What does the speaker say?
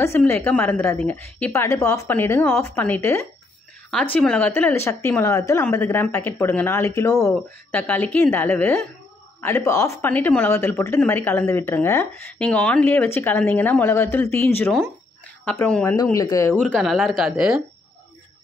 சிம்மில் வைக்க மறந்துடாதீங்க. இப்போ அடுப்பு ஆஃப் பண்ணிவிடுங்க. ஆஃப் பண்ணிவிட்டு ஆச்சி மிளகாத்தூள் இல்லை சக்தி மிளகாத்தூள் 50 கிராம் பேக்கெட் போடுங்க. 4 கிலோ தக்காளிக்கு இந்த அளவு. அடுப்பு ஆஃப் பண்ணிவிட்டு மிளகாத்தூள் போட்டுட்டு இந்த மாதிரி கலந்து விட்டுருங்க. நீங்கள் ஆன்லேயே வச்சு கலந்தீங்கன்னா மிளகாத்தூள் தீஞ்சிரும். அப்புறம் வந்து உங்களுக்கு ஊறுகாய் நல்லா இருக்காது.